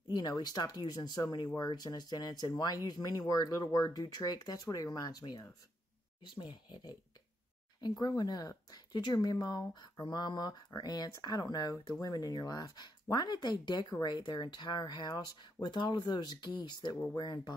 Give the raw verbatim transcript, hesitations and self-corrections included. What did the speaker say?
You know, he stopped using so many words in a sentence, and why use many word, little word, do trick? That's what it reminds me of. Gives me a headache. And growing up, did your mama or mama or aunts, I don't know, the women in your life, why did they decorate their entire house with all of those geese that were wearing